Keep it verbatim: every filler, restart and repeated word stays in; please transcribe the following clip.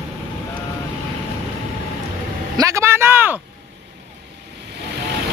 Nak kemana?